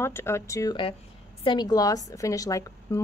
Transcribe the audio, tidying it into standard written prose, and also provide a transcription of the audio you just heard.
to a semi-gloss finish like